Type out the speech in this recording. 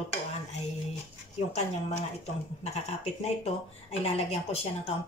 Lutuan ay yung kanyang mga itong nakakapit na ito ay lalagyan ko siya ng kaunti.